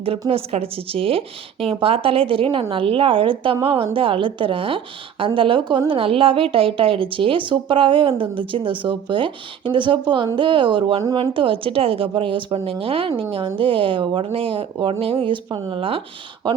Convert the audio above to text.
கிரிப்னஸ் கிடச்சிச்சு. நீங்கள் பார்த்தாலே தெரியும், நான் நல்லா அழுத்தமாக வந்து அழுத்துறேன். அந்த அளவுக்கு வந்து நல்லாவே டைட் ஆகிடுச்சு. சூப்பராகவே வந்துருந்துச்சு இந்த சோப்பு. இந்த சோப்பு வந்து ஒரு 1 மந்த்து வச்சுட்டு அதுக்கப்புறம் யூஸ் பண்ணுங்கள். நீங்கள் வந்து உடனேயும் யூஸ் பண்ணலாம். 1